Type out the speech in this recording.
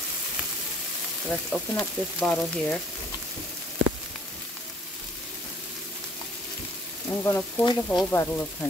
So let's open up this bottle here. I'm going to pour the whole bottle of honey.